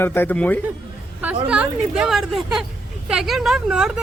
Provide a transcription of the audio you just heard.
ಅರ್ಥ ಆಯ್ತು movie? First half ನಿದ್ದೆ ಮಾಡಿದೆ, ಸೆಕೆಂಡ್ ಹಾಫ್ ನೋಡ್ದೆ.